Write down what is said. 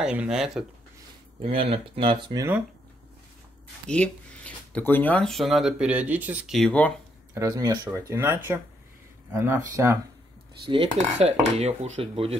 Именно этот примерно 15 минут. И такой нюанс, что надо периодически его размешивать, иначе она вся слепится и ее кушать будет.